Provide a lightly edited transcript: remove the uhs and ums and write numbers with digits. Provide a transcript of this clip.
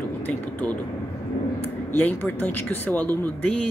O tempo todo. E é importante que o seu aluno, desde